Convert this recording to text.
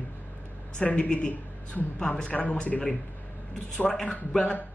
Serendipity. Sumpah sampai sekarang gue masih dengerin. Itu suara enak banget.